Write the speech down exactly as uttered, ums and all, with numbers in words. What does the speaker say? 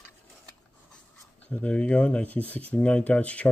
So there you go, nineteen sixty-nine Dodge Charger.